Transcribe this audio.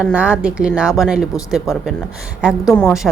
না দেখলে না বানাইলে বুঝতে পারবেন না, একদম অসাধারণ।